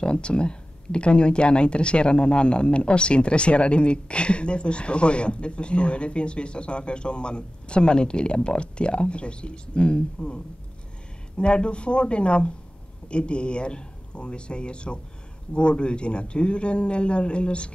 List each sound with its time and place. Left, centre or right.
0.0 s speech: left